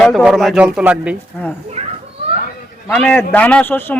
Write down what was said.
এত গরমে জল তো লাগবেই। হ্যাঁ, মানে দানা শস্য।